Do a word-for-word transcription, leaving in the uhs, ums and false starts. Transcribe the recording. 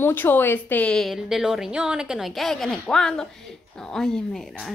Mucho este de los riñones, que no hay qué, que no hay cuándo. Ay, mira.